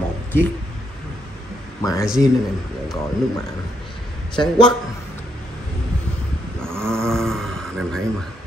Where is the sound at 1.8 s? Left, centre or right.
Centre.